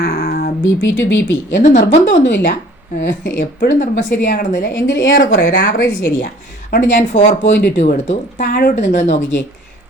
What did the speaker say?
BP to BP എന്ന് നിർബന്ധമൊന്നുമില്ല, എപ്പോഴും ശരിയാകണമെന്നില്ല, എങ്കിലും ഏറെക്കുറെ ഒരു ആവറേജ് ശരിയാണ്. അതുകൊണ്ട് ഞാൻ 4.2 എടുത്തു. താഴോട്ട് നിങ്ങൾ നോക്കിക്കേ.